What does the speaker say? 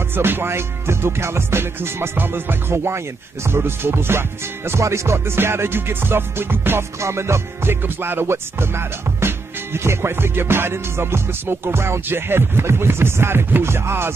Applying dental calisthenics, 'cause my style is like Hawaiian. It's murders for those rappers. That's why they start to scatter. You get stuffed when you puff climbing up Jacob's ladder. What's the matter? You can't quite figure patterns. I'm looping smoke around your head like rings of Saturn. Close your eyes.